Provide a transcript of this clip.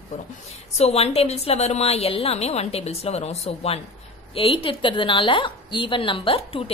போகிறோம். So one டேபிள்ஸில் வருமா? எல்லாமே ஒன் டேபிள்ஸில் வரும். ஸோ 1 8 இருக்கிறதுனால ஈவன் நம்பர் 2.